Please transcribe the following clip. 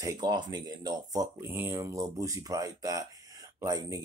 Takeoff, nigga, and don't fuck with him. Lil Boosie probably thought, like, nigga,